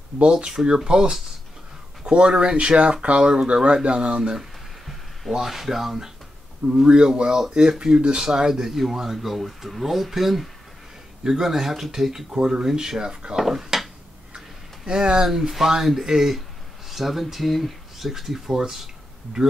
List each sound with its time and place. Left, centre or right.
0.2 s speech: right
4.2 s speech: centre
5.3 s speech: centre
6.8 s speech: centre
13.4 s speech: centre
14.9 s speech: right
15.2 s speech: centre